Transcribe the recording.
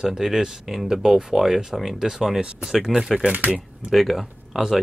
And it is in the both wires. I mean, this one is significantly bigger. As I